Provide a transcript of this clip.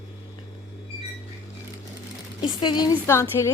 İstediğiniz danteli.